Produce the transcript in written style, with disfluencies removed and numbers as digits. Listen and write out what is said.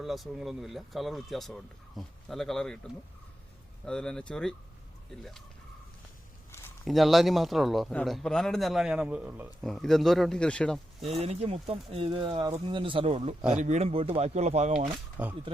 അസുഖങ്ങളൊന്നുമില്ല. Colour വ്യത്യാസമുണ്ട്, നല്ല colour കിട്ടുന്നു. അതുപോലെ തന്നെ ചൊറി ഇല്ല. ഈ ഞള്ളാനി മാത്രമേ ഉള്ളൂ ഇവിടെ? പ്രധാനമായിട്ടും ഞള്ളാനിയാണ് നമ്മൾ ഉള്ളത്. ഇതെന്തോരം ഉണ്ട് കൃഷിയിടം? എനിക്ക് മൊത്തം ഇത് 65 സെന്റ് സ്ഥലമേ ഉള്ളൂ. അതിൽ വീടും പോയിട്ട് ബാക്കിയുള്ള ഭാഗമാണ് ഇത്ര.